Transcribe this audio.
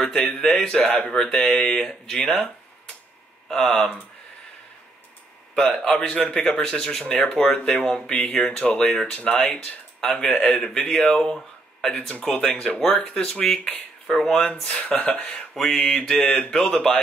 Birthday today, so happy birthday, Gina. But Aubrey's going to pick up her sisters from the airport. They won't be here until later tonight. I'm going to edit a video. I did some cool things at work this week for once. We did build a bike.